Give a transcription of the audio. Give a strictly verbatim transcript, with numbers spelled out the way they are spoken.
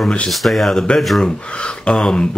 Government should stay out of the bedroom. Um,